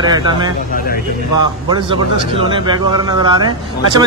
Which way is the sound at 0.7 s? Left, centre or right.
Left.